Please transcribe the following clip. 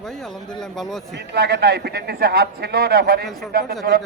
ভাই, আলহামদুলিল্লাহ আমি ভালো আছি। পিঠ লাগে নাই, পিঠের নিচে হাত ছিল, রেফারির সিদ্ধান্ত চূড়ান্ত।